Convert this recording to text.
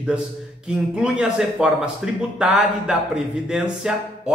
Que incluem as reformas tributária e da Previdência.